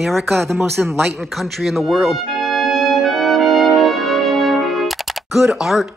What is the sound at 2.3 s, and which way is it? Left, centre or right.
Trumpet, centre.